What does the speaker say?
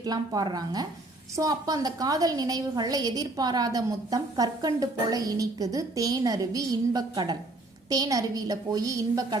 பாடுறாங்க. ஸோ அப்போ அந்த காதல் நினைவுகளில் எதிர்பாராத முத்தம் கற்கண்டு போல இனிக்குது, தேனருவி இன்பக்கடல். தேனருவியில் போய் இன்பக்கடல்.